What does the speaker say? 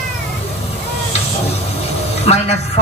Minus.